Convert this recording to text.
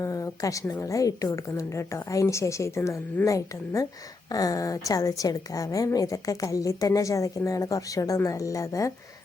കഷ്ണങ്ങൾ ഇട്ട് കൊടുക്കുന്നുണ്ട് കേട്ടോ. അതിന് ശേഷം ഇത് നന്നായിട്ടൊന്ന് ചതച്ചെടുക്കാവേ. ഇതൊക്കെ കല്ലിൽ തന്നെ ചതയ്ക്കുന്നതാണ് കുറച്ചുകൂടെ നല്ലത്.